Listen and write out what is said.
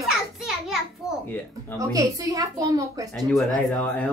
I have 3 and you have 4. Yeah. Okay, so you have 4 more questions. And you at 8. I